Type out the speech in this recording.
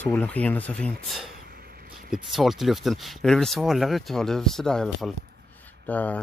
Solen skiner så fint. Lite svalt i luften. Nu är det väl svalare ute, det är sådär i alla fall. Där.